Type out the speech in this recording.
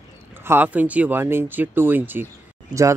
Half इंची, 1 इंची, 2 इंची। ज़्यादा।